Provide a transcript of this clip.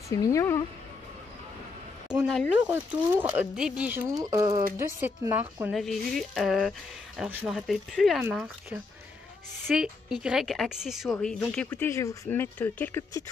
C'est mignon, hein? On a le retour des bijoux de cette marque qu'on avait vu. Alors, je ne me rappelle plus la marque. CY Accessories. Donc, écoutez, je vais vous mettre quelques petites